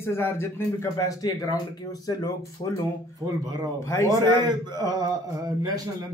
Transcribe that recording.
20,000 जितनी भी कैपेसिटी है ग्राउंड की, उससे लोग फुल हों, फुल भरा हो। भाई और ये नेशनल।